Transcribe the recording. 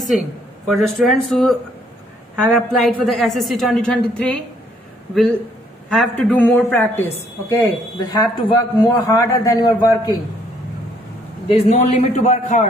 For the students who have applied for the SSC 2023 will have to do more practice. Okay, will have to work more harder than you are working. There is no limit to work hard.